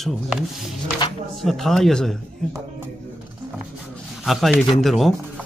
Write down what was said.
그래서 다 이어서 아까 얘기한 대로.